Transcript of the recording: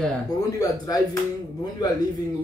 Burundi we are driving, Burundi we are living.